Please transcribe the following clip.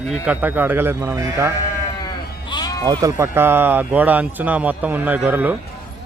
ఈ కట్టకు అడగలేదు మనం ఇంకా. అవతల పక్క గోడ అంచున మొత్తం ఉన్నాయి గొర్రెలు.